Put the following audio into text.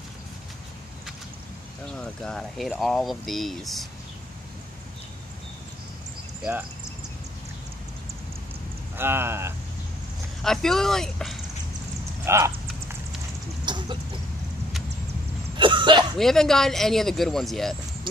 Oh god, I hate all of these. Yeah. I feel like... We haven't gotten any of the good ones yet.